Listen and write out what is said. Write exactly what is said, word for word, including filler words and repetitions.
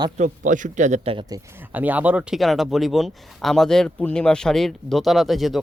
মাত্র পঁয়ষট্টি হাজার টাকাতে। আমি আবারও ঠিকানাটা বলি বোন, আমাদের পূর্ণিমা শাড়ির দোতলাতে যে।